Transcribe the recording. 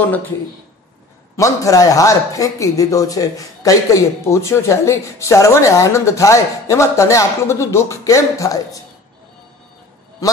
નથી. મંથરાએ હાર ફેંકી દીધો છે. કઈ કઈએ પૂછ્યું છે, અલી, સર્વને આનંદ થાય એમાં તને આટલું બધું દુઃખ કેમ થાય છે?